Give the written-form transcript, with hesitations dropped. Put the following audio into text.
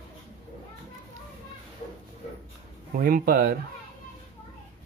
Whimper.